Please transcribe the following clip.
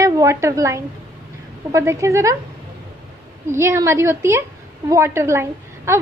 Water line, ऊपर देखें ज़रा, ये हमारी होती है वाटर लाइन। अब।